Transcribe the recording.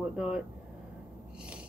Whatnot.